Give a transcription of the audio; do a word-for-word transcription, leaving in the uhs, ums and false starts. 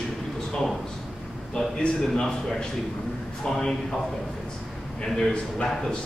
In people's homes, but is it enough to actually find health benefits? And there's a lack of